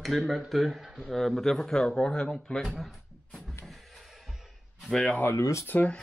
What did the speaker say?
Glemme alt det, men derfor kan jeg jo godt have nogle planer. Hvad jeg har lyst til.